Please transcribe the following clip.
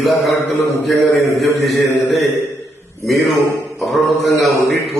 జిల్లా కలెక్టర్లకు ముఖ్యంగా నేను విజ్ఞప్తి చేసేది ఏంటంటే, మీరు అప్రమత్తంగా ఉండి.